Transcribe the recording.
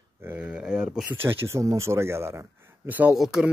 Əgər bu su çəkilsə ondan sonra gələrəm. Misal o qırmızı.